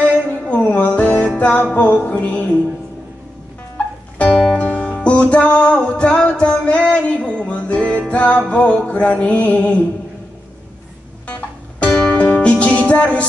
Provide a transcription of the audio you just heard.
に生まれた僕に、歌を歌うために生まれた僕らに、生きてる。